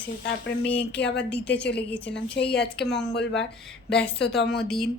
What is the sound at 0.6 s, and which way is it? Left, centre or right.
Speech, centre.